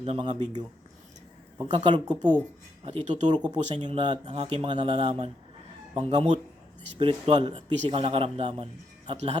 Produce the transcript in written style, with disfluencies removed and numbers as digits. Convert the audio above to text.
Na mga video. Pagkakaloob ko po at ituturo ko po sa inyong lahat ang aking mga nalalaman, panggamot, spiritual at physical na karamdaman at lahat.